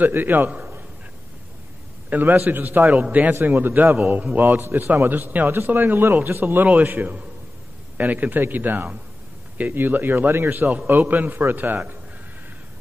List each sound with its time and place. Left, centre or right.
0.0 s a man's voice: right
2.0 s a man's voice: right